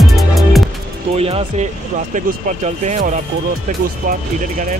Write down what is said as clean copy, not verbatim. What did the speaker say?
तो यहाँ से रास्ते के उस पार चलते हैं और आपको रास्ते के उस पार ईडन गार्डन।